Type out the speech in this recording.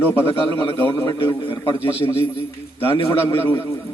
ఎన్నో పథకాలను మన గవర్నమెంట్ ఏర్పాటు చేసింది. దాన్ని కూడా మీరు.